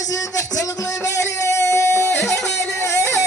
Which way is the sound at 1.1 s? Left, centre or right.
Left.